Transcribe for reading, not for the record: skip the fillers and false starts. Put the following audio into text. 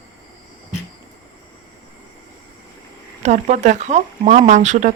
তারপর দেখো মা মাংসটাকে।